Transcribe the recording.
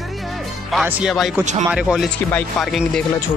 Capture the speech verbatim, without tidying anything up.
ऐसी है भाई कुछ हमारे कॉलेज की बाइक पार्किंग, देख लो छोटी।